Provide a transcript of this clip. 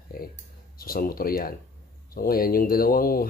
Okay. So sa motor yan. So ngayon, yung dalawang